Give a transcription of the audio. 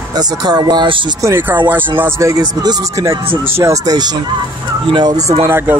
That's a car wash. There's plenty of car washes in Las Vegas, but this was connected to the Shell station. You know, this is the one I go